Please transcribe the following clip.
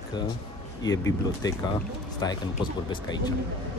Că e biblioteca. Stai că nu pot să vorbesc aici.